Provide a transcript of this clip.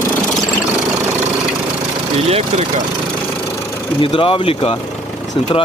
Електрика, гідравліка, центральна.